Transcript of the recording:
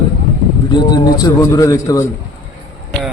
ভিডিওতে নিশ্চয়ই বন্ধুরা দেখতে পারবে।